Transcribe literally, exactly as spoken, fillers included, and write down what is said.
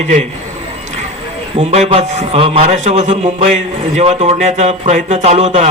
मुंबईपास महाराष्ट्रापासून मुंबई जेव्हा तोडण्याचा प्रयत्न चालू होता.